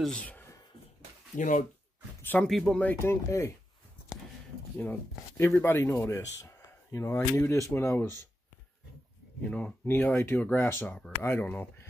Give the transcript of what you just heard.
Is, you know, some people may think, hey, you know, everybody know this. You know, I knew this when I was, you know, knee-high to a grasshopper. I don't know.